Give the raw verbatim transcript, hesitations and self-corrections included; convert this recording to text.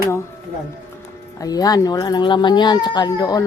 No? Ayan, wala nang laman yan. Tsaka doon.